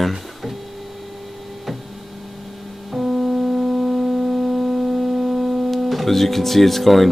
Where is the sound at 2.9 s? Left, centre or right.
Centre.